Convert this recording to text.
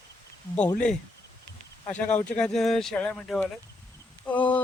बहुले अशा गावचे काय ते शेळ्या मेंढ्यावाले.